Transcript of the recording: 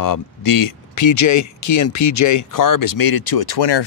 The PJ, Keihin PJ carb is mated to a Twinair